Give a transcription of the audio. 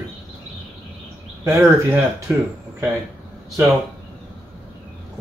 Better if you have two, okay? So.